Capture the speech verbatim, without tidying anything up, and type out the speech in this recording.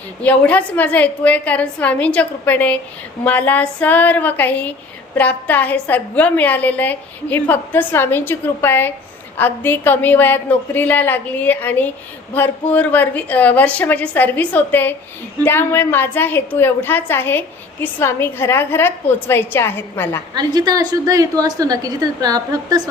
एवढाच माझा हेतू आहे, कारण स्वामींच्या कृपेने मला सर्व काही प्राप्त आहे, सगळं मिळालेलं आहे. ही फक्त स्वामींची कृपा आहे. अगदी कमी वयात नोकरीला लागली आणि भरपूर वरवी अ, वर्ष माझी सर्व्हिस होते. त्यामुळे माझा हेतू एवढाच आहे की स्वामी घराघरात पोचवायचे आहेत मला. आणि जिथं अशुद्ध हेतू असतो ना, की जिथं प्रा- फक्त.